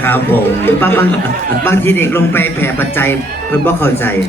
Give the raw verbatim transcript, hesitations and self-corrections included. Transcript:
ครับผม บางบางบางทีเด็กลงไปแผ่ปัจจัยเพิ่นบ่เข้าใจ